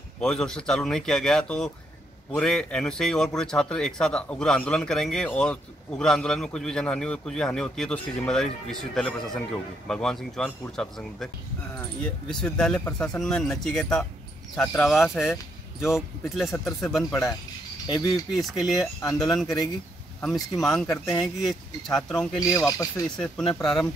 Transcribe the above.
Boys hostel चालू नहीं किया गया तो पूरे एनयूसीआई और पूरे छात्र एक साथ उग्र आंदोलन करेंगे और उग्र आंदोलन में कुछ भी जनहानि, कुछ भी हानि होती है तो उसकी जिम्मेदारी विश्वविद्यालय प्रशासन की होगी। भगवान सिंह चौहान, पूर्व छात्र संघ अध्यक्ष। ये विश्वविद्यालय प्रशासन में नचिकेता छात्रावास है जो पिछले सत्र से बंद पड़ा है। एबीवीपी इसके लिए आंदोलन करेगी। हम इसकी मांग करते हैं कि ये छात्रों के लिए वापस से इसे पुनः प्रारंभ।